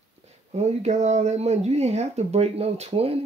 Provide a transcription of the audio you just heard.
Oh, you got all that money. You didn't have to break no 20.